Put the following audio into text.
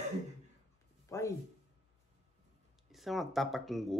Pai, isso é uma tapa com gosto.